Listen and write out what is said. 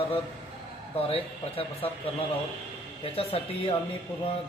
रथद्वारे प्रचार प्रसार करणार आहोत. याच्यासाठी आम्ही पूर्ण.